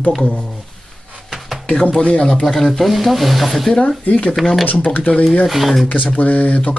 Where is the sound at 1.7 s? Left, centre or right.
Left.